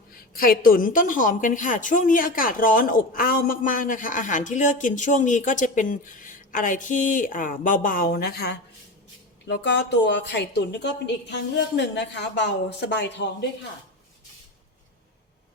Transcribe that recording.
ไข่ตุ๋นต้นหอมกันค่ะ ช่วงนี้อากาศร้อนอบอ้าวมากๆนะคะ อาหารที่เลือกกินช่วงนี้ก็จะเป็น อะไรที่เบาๆนะคะ แล้วก็ตัวไข่ตุ๋นก็เป็นอีกทางเลือกหนึ่งนะคะ เบาสบายท้องด้วยค่ะ